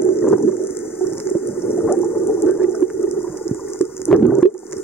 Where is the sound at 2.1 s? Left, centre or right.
Left.